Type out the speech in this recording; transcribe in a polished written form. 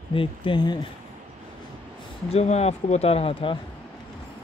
देखते हैं जो मैं आपको बता रहा था।